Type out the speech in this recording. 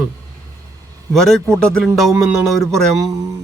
വരെ കൂട്ടത്തിലുണ്ടാവുമെന്നാണ് അവർ പറയാൻ.